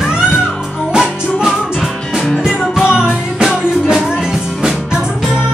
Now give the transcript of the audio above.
Oh, what you want, little boy, you know you got it. And tonight.